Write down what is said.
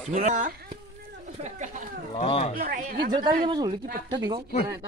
Iki jeruk tali Mas, iki pedhet kok.